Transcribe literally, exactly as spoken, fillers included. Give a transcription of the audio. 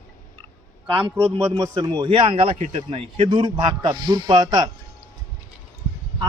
काम, क्रोध, मद, मत्सर, मोह हे अंगाला खेटत नाही. हे दूर भागतात, दूर पळतात.